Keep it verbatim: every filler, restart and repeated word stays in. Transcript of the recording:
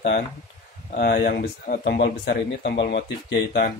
Uh, yang bes- tombol besar ini tombol motif jahitan.